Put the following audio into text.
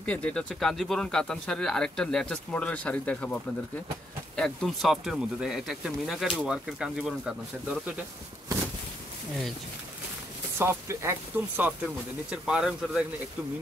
যেটা হচ্ছে কাঞ্জিভরম কাতান শাড়ির আরেকটা লেটেস্ট মডেলের শাড়ি দেখাবো আপনাদেরকে, একদম সফটের মধ্যে। এটা একটা মিনাকারি ওয়ার্কের কাঞ্জিভরম কাতান শাড়ি। ধরো তো এটা সফট, একদম সফটের মধ্যে। নিচের পাড়ের অংশটা দেখেন একটু।